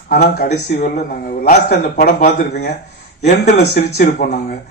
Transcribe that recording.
ஆனால் கடைசி வரல நாங்கள் லாஸ்ட் அந்த படம் பார்த்துருப்பீங்க, எண்டில் சிரிச்சிருப்போம் நாங்கள்.